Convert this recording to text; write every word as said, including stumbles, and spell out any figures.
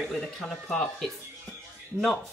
With a can of pop. It's not.